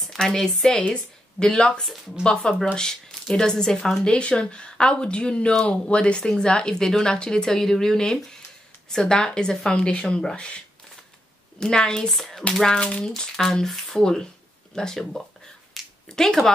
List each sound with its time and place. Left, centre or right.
0.0 s a woman's voice: centre
10.3 s speech: left
11.6 s speech: centre
14.8 s a sound: centre